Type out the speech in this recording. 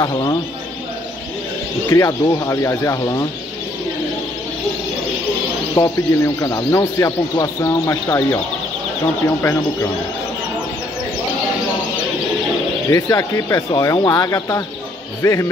Arlan. O criador, aliás, é Arlan. Top de linha o canal. Não sei a pontuação, mas tá aí, ó. Campeão pernambucano. Esse aqui, pessoal, é um ágata vermelho.